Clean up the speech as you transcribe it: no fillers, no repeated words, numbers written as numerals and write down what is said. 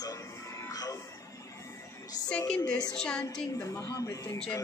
Second is chanting the Mahamrityunjaya